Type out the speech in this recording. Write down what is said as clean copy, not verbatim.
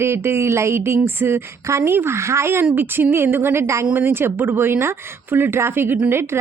ఈ లైటింగ్స్ కానీ హాయిగా అనిపించింది. ఎందుకంటే ట్యాంక్ బండ్ నుంచి ఎప్పుడు పోయినా ఫుల్ ట్రాఫిక్ ఉండే.